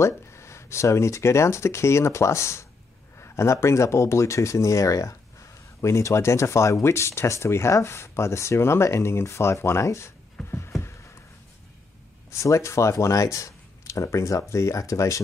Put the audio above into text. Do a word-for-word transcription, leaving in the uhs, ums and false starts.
It. So we need to go down to the key and the plus, and that brings up all Bluetooth in the area. We need to identify which tester we have by the serial number ending in five one eight. Select five one eight, and it brings up the activation.